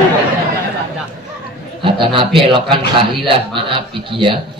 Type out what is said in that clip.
Atanapi elokan tahlilan, maaf iki ya.